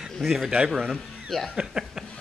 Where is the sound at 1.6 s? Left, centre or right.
Centre.